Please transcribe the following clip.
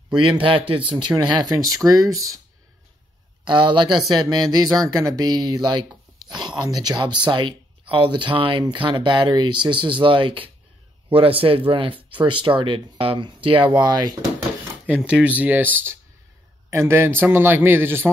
We impacted some 2.5-inch screws. Like I said, man, these aren't going to be like on the job site all the time kind of batteries. This is like what I said when I first started, DIY enthusiast. And then someone like me that just wants